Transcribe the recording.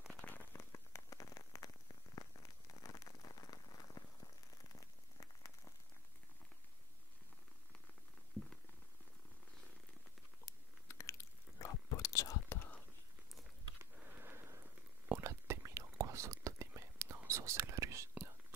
L'ho appoggiata un attimino qua sotto di me, non so se la riuscite.